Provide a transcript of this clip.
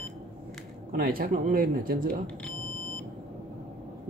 Con này chắc nó cũng lên ở chân giữa.